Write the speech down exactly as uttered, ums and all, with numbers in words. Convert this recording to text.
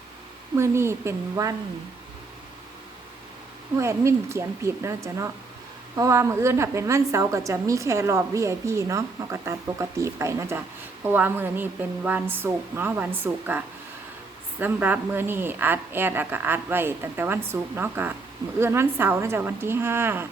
มื้อนี้เป็นวัน โอ้แอดมินเขียนผิดเนาะจ้ะเนาะ เพราะว่ามื้ออื่นถ้าเป็นวันเสาร์ก็จะมีแค่รอบ วี ไอ พี เนาะเราก็ตัดปกติไปเนาะจ้ะเพราะว่ามื้อนี้เป็นวันศุกร์เนาะวันศุกร์อะ สำหรับมื้อนี้อัดแอดอะก็อัดไว้ตั้งแต่วันศุกร์เนาะก็มื้ออื่นวันเสาร์เนาะจ้ะวันที่ห้า